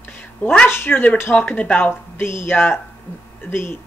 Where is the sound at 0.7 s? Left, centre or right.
Left.